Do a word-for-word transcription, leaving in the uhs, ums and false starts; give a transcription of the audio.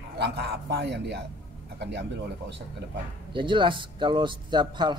Langkah apa yang dia akan diambil oleh Pak Ustadz ke depan? Ya jelas, kalau setiap hal.